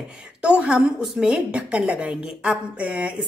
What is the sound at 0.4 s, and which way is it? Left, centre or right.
A woman's voice, right.